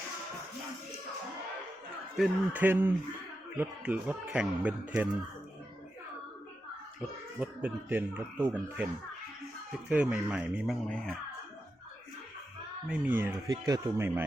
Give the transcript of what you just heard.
เบนเทน รถแข่งเบนเทน รถเบนเทนรถตู้เบนเทน figure ใหม่ๆ มีบ้างไหมอ่ะ ไม่มี figure ตัวใหม่ๆ